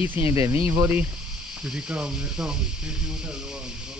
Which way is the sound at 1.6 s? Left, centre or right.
Right.